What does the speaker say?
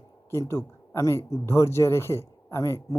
কিন্তু আমি ধৈর্য রেখে আমি।